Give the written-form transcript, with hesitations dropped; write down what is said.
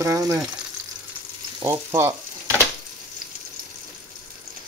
Strane. Opa.